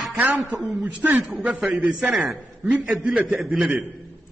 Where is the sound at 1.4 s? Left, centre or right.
Centre.